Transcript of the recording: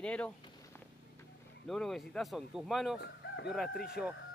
Lo único que necesitas son tus manos y un rastrillo.